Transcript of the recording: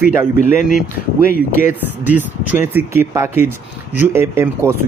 That you'll be learning when you get this 20K package UMM course.